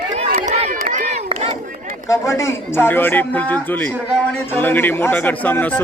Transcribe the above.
कबड्डी. मुंडेवाडी फुलचिंचोली लंगडी मोठा गट सामना.